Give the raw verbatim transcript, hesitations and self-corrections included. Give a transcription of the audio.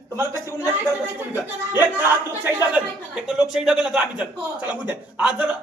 तुम्हाला कसली गुन्हे दाखल करा, कसली गुन्हे दाखल? एक तर आज लोकशाही जगल, एक तर लोकशाही जगल, तर आम्ही जगल. चला उद्या आज जर.